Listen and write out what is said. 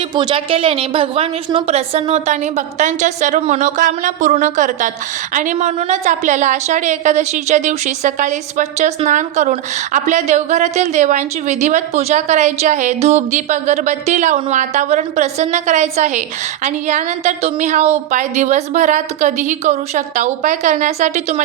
पूजा केल्याने भगवान विष्णू प्रसन्न होतात आणि भक्तांच्या सर्व मनोकामना पूर्ण करतात. आणि म्हणूनच आपल्याला आषाढी एकादशीच्या दिवशी सकाळी स्वच्छ स्नान करून आपल्या देवघरातील देवांची विधिवत पूजा करायची आहे. धूप, दीप, अगरबत्ती लावून वातावरण प्रसन्न करायचं आहे. आणि यानंतर तुम्ही हा उपाय दिवसभरात कधीही करू शकता. उपाय करण्यासाठी तुम्हाला.